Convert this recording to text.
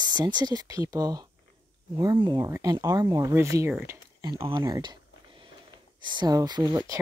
Sensitive people were more and are more revered and honored. So if we look